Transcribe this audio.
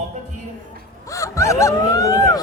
อมสักทีนะ แต่แล้วกูเลิกกูไปแทง